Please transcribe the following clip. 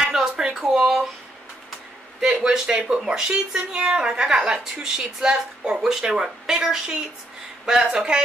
Acno is pretty cool. They wish they put more sheets in here. Like, I got like 2 sheets left, or wish they were bigger sheets, but that's okay.